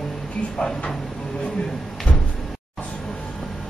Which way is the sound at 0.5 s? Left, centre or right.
Centre.